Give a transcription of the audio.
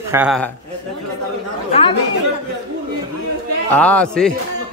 Ah, sí.